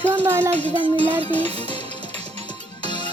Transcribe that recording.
Şu anda hala gizemlilerdeyiz.